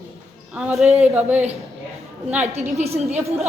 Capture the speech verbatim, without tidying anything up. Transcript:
আমার এইভাবে নাইটি পিছন দিয়ে পুরো।